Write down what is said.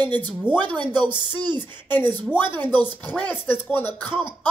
And it's watering those seeds and it's watering those plants that's going to come